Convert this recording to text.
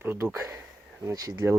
Продукт, значить, для.